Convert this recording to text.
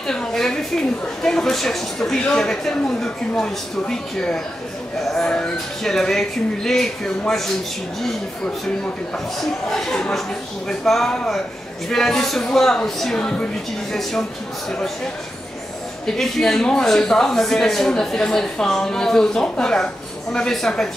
Elle avait fait une telle recherche historique, il y avait tellement de documents historiques qu'elle avait accumulés que moi je me suis dit il faut absolument qu'elle participe, parce que moi je ne m'y retrouverai pas, je vais la décevoir aussi au niveau de l'utilisation de toutes ces recherches. Et puis finalement, je sais pas, on a fait la moitié, enfin on en a fait autant, quoi. Voilà, on avait sympathisé.